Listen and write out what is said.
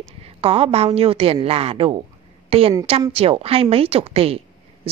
Có bao nhiêu tiền là đủ? Tiền trăm triệu hay mấy chục tỷ?